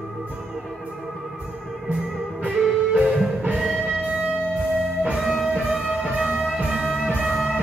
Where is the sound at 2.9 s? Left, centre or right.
Right.